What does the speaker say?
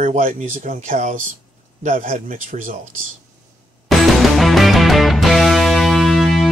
White music on cows. I've had mixed results.